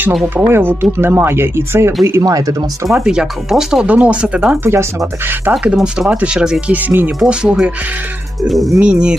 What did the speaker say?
Прояву тут немає, і це ви і маєте демонструвати, як просто доносити, да, пояснювати, так і демонструвати через якісь міні-послуги, міні.